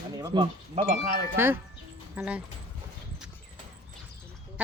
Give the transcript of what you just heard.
อันนี้มาบอกข่าวไว้ก่อน ฮะ อะไร?